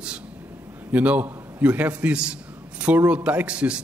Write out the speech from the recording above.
You know, you have these furrowed dike systems.